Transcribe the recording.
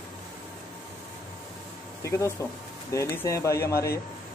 ठीक है दोस्तों, दिल्ली से हैं भाई हमारे ये।